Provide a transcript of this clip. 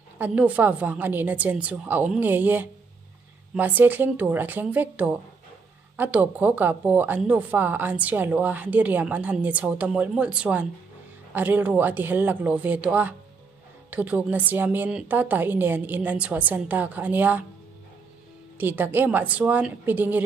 An nufa vang a nihna chen chu a awm ngei e. Mahse thleng tur a thleng vek tawh. A tawp khawkah pawh an nufa an chhia lawh a diriam an han ni chho ta mawlh mawlh chuan a rilru a ti hel laklawh ve tawh a. Thutlukna siamin Tata-i nen in an chhuahsan ta kha a nia. Tih tak emah chuan Pi Dingi.